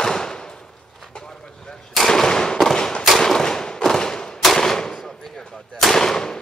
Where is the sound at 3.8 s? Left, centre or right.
Centre.